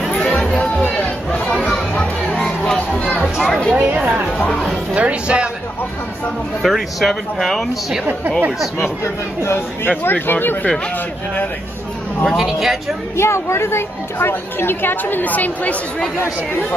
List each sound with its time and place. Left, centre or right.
0.1 s music: centre
0.6 s music: left; by 2.4 s centre
2.4 s a sound: centre
3.7 s a sound: right
4.5 s music: centre
4.9 s music: centre
6.6 s speech: centre
9.0 s speech: left
9.8 s a woman's voice: left
12.3 s speech: centre
13.1 s a woman's voice: left